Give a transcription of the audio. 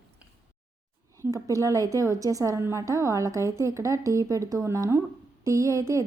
ఇంకా పిల్లలు అయితే వచ్చేసారనమాట. వాళ్ళకైతే ఇక్కడ టీ పెడుతూ ఉన్నాను. టీ అయితే.